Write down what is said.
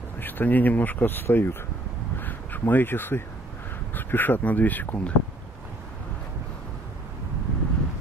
Значит, они немножко отстают. Мои часы спешат на 2 секунды.